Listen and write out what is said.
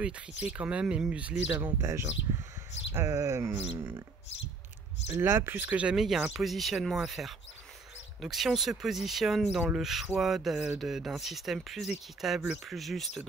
Étriqué quand même et muselé davantage. Là, plus que jamais, il y a un positionnement à faire. Donc si on se positionne dans le choix d'un système plus équitable, plus juste,